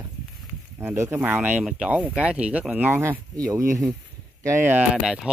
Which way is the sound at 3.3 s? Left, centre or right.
Right.